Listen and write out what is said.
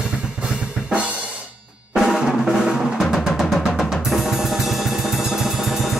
(no speech)